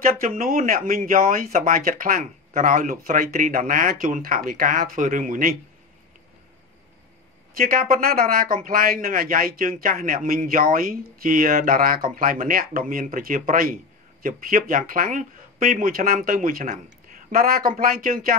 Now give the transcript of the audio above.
ចិត្តជំនួអ្នកមីងយ៉យសប្បាយចិត្តខ្លាំង ក្រោយលោកស្រីទ្រីដាណាជូនថវិកាធ្វើរឿងមួយនេះ។ ជាការពិតណាស់ តារាកំប្លែងនិងអាយ៉ៃជើងចាស់អ្នកមីងយ៉យ ជាតារាកំប្លែងម្នាក់ដ៏មានប្រជាប្រិយជាភាពយ៉ាងខ្លាំងពីមួយឆ្នាំទៅមួយឆ្នាំ។ តារាកំប្លែងជើងចាស់